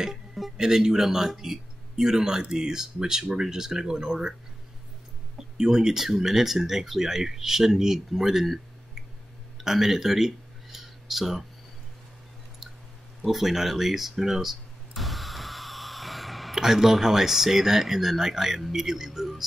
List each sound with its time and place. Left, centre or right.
0.0 s music: centre
0.6 s a man's voice: centre
5.6 s speech: centre
9.6 s a sound: centre
13.2 s a sound: centre
16.5 s speech: centre